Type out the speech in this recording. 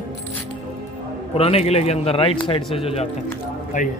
पुराने किले के अंदर राइट साइड से जो जाते हैं, आइए।